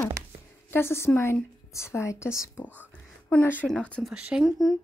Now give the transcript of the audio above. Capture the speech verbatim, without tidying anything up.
Das ist mein zweites Buch. Wunderschön auch zum Verschenken.